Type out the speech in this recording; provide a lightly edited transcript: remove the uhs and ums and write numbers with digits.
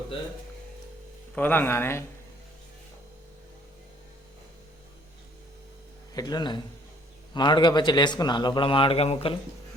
పోదాం కానీ ఎట్లున్నది? మామిడికాయ పచ్చడి వేసుకున్నా లోపల మామిడికాయ ముక్కలు.